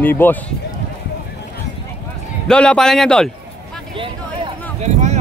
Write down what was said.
Ni boss. Dol, apa niyan, Dol?